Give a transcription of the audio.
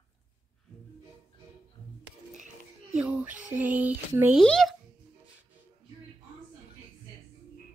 You'll see me?